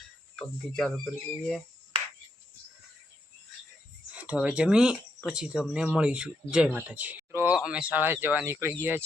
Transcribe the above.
પંખી ચાલુ કરી લઈએ. તો હવે જમી પછી તમને મળીશું. જય માતાજી. મિત્રો, અમે શાળાએ જવા નીકળી ગયા.